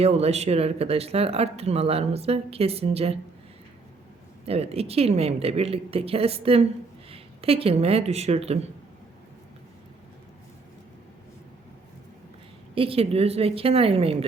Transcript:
Ulaşıyor arkadaşlar arttırmalarımızı kesince. Evet, iki ilmeğimi de birlikte kestim. Tek ilmeğe düşürdüm. 2 düz ve kenar ilmeğimi de